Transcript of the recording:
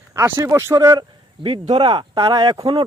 80 বছরের বৃদ্ধরা তারা এখনও।